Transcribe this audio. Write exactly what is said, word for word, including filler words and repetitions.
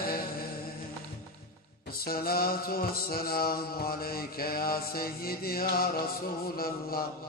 الصلاة والسلام عليك يا سيدي يا رسول الله.